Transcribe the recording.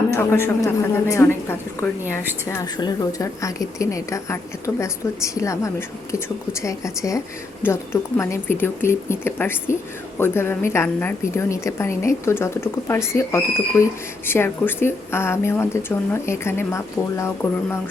সকাল সকাল আপনাদের ভাই অনেক বাজার করে নিয়ে আসছে। আসলে রোজার আগের দিন এটা, আর এত ব্যস্ত ছিলাম আমি সব কিছু গুছায় কাছে যতটুকু মানে ভিডিও ক্লিপ নিতে পারছি ওইভাবে আমি রান্নার ভিডিও নিতে পারি নাই। তো যতটুকু পারছি অতটুকুই শেয়ার করছি। মেহমানদের জন্য এখানে মা পোলাও, গরুর মাংস।